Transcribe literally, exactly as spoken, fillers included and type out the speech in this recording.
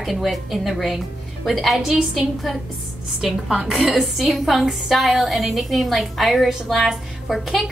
With in the ring. With edgy steampunk, steampunk, steampunk style and a nickname like Irish Lass for kick.